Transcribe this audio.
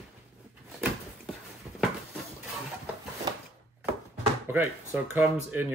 Okay, so it comes in